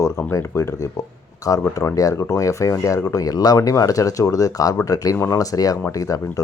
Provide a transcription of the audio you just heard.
ஒரு கம்ப்ளைண்ட் போயிட்டுருக்கு இப்போது. கார்பெட்டர் வண்டியாக இருக்கட்டும், எஃப்ஐ வண்டியாக இருக்கட்டும், எல்லா வண்டியுமே அடைச்சி அடைச்சி ஓடுது. கார்பெட்டரை க்ளீன் பண்ணாலும் சரியாக மாட்டேங்குது அப்படின்ற.